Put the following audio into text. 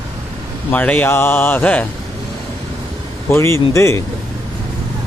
மழையாக பொழிந்து.